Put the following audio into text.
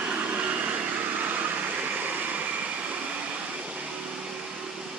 (no speech)